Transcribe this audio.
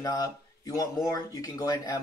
Knob. If you want more, you can go ahead and add.